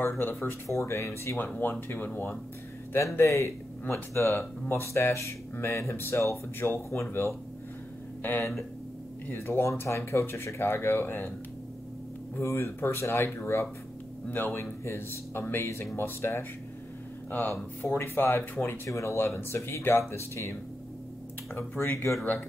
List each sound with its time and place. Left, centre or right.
0.0 s speech: left
1.6 s speech: left
3.2 s speech: left
8.2 s speech: left
9.3 s speech: left
12.4 s speech: left
18.9 s speech: left
19.1 s speech: left
21.5 s speech: left